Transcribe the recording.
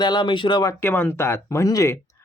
त्याला मिश्र वाक्य म्हणतात. म्हणजे.